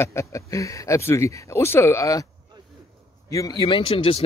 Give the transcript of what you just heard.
Absolutely. Also, you mentioned just